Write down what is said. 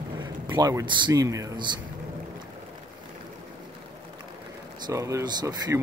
plywood seam is. So there's a few